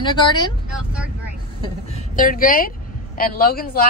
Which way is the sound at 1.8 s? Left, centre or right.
Left.